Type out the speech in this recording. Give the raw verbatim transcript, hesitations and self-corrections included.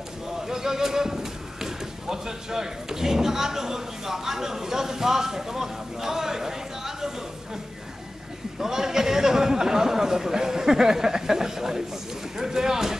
Go, go, go, go. Watch that choke. Keep the underhook, you got underhook. He doesn't pass, man. Come on. No, keep the underhook. Don't let him get the underhook. Good down.